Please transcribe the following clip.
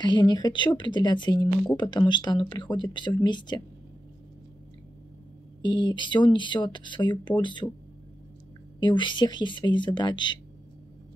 А я не хочу определяться и не могу, потому что оно приходит все вместе. И все несет свою пользу. И у всех есть свои задачи.